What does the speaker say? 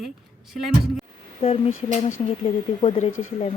शिलाई मशीन. तर मी शिलाई मशीन घेतली होती, ती गोदरेजची शिलाई.